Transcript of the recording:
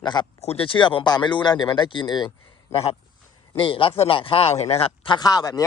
นะครับ คุณจะเชื่อผมป่าไม่รู้นะเดี๋ยวมันได้กินเองนะครับ นี่ลักษณะข้าวเห็นไหมครับ ถ้าข้าวแบบนี้